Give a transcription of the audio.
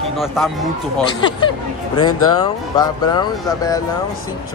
Nós tá muito rosa. Brendão, Barbrão, Isabelão, Cintia.